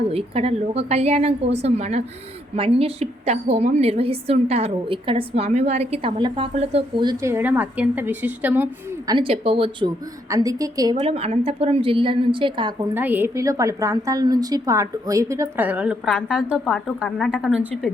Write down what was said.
ఇక్కడ లోక కళ్యాణం కోసం మన్యక్షిప్త హోమం నిర్వహిస్తుంటారు. ఇక్కడ స్వామివారికి తమలపాకులతో పూజ చేయడం అత్యంత విశిష్టము అని చెప్పవచ్చు. అందుకే కేవలం అనంతపురం జిల్లా నుంచే కాకుండా ఏపీలో పలు ప్రాంతాల నుంచి పాటు ఏపీలో పలు ప్రాంతాలతో పాటు కర్ణాటక నుంచి.